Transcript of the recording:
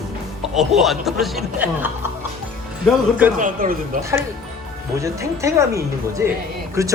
어우, 안 떨어지네. 내가 그랬잖아. 안 떨어진다. 뭐지, 탱탱함이 있는 거지? 예, 예. 그렇죠.